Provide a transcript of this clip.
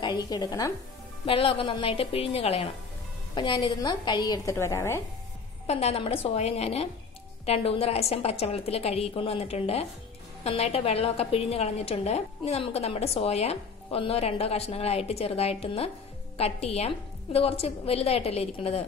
കഴുകിയെടുക്കണം. വെള്ളമൊക്കെ നന്നായിട്ട് പിഴിഞ്ഞ് കളയണം. അപ്പം ഞാനിതൊന്ന് കഴുകിയെടുത്തിട്ട് വരാവേ. അപ്പം എന്താ നമ്മുടെ സോയ ഞാൻ 2-3 പ്രാവശ്യം പച്ചവെള്ളത്തിൽ കഴുകിക്കൊണ്ട് വന്നിട്ടുണ്ട്. നന്നായിട്ട് വെള്ളമൊക്കെ പിഴിഞ്ഞ് കളഞ്ഞിട്ടുണ്ട്. ഇനി നമുക്ക് നമ്മുടെ സോയ ഒന്നോ രണ്ടോ കഷ്ണങ്ങളായിട്ട് ചെറുതായിട്ടൊന്ന് കട്ട് ചെയ്യാം. ഇത് കുറച്ച് വലുതായിട്ടല്ലേ ഇരിക്കേണ്ടത്.